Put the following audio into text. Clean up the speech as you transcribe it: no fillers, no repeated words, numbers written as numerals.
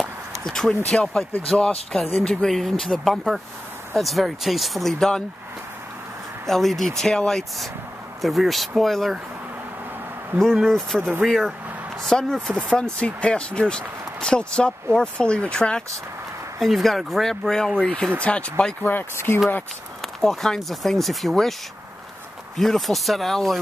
The twin tailpipe exhaust kind of integrated into the bumper. That's very tastefully done. LED taillights, the rear spoiler, moonroof for the rear, sunroof for the front seat passengers, tilts up or fully retracts, and you've got a grab rail where you can attach bike racks, ski racks, all kinds of things if you wish. Beautiful set of alloy.